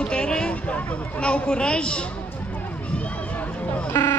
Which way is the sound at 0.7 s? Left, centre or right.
Left.